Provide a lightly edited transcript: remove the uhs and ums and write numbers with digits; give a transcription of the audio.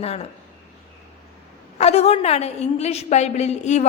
എന്നാണ്. അതുകൊണ്ടാണ് ഇംഗ്ലീഷ് ബൈബിളിൽ ഈ